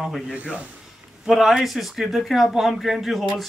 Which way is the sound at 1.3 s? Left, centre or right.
Centre.